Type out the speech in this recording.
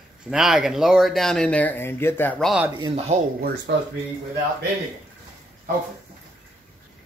So now I can lower it down in there and get that rod in the hole where it's supposed to be without bending it. Hopefully.